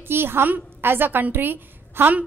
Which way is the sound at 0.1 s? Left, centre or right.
Right.